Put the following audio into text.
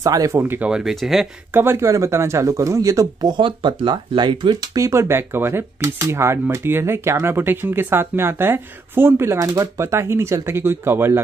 सारे फोन के कवर बेचे हैं। कवर के बारे में बताना चालू करूं, ये तो बहुत पतला light weight paper bag cover है, PC hard material है, कैमरा प्रोटेक्शन के साथ में आता है। फोन पे लगाने के बाद पता ही नहीं चलता कि कोई कवर लगा।